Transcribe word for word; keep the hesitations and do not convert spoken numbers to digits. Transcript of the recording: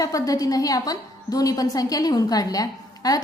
पद्धतीनं हे आपण दोन्ही पण संख्या लिहून काढल्या. आता.